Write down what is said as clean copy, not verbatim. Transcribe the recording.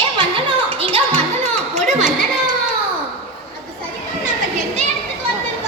வந்தனோ, இங்க வந்தனோ, போடு வந்தனோ. அது சரிதான், நம்ம எந்த இடத்துக்கு வந்திருக்கோம்?